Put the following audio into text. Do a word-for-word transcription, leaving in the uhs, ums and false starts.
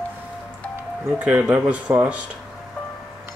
Okay, that was fast.